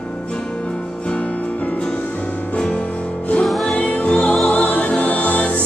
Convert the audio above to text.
I wanna.